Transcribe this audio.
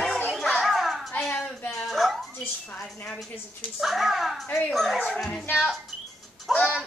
Do you have? I have about just 5 now because of Tristan. Everyone has 5. Now,